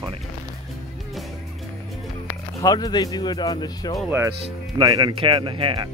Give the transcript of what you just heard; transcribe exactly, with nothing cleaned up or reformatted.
Funny. How did they do it on the show last night on Cat in the Hat?